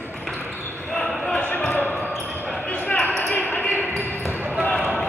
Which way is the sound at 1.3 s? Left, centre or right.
Left.